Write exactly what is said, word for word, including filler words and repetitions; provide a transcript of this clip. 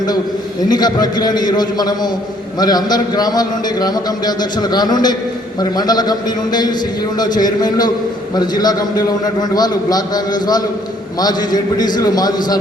ఎన్నిక ప్రక్రియను ఈరోజు మనము మరి అందరు గ్రామాల నుండి గ్రామ కమిటీ అధ్యక్షులు కానుండి, మరి మండల కమిటీ నుండి సింగిల్ విండో చైర్మన్లు, మరి జిల్లా కమిటీలో ఉన్నటువంటి వాళ్ళు, బ్లాక్ కాంగ్రెస్ వాళ్ళు, మాజీ జెడ్పీటీసీలు, మాజీ సర్పంచ్.